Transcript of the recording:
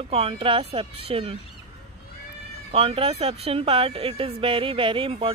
Contraception. Contraception part, it is very very important.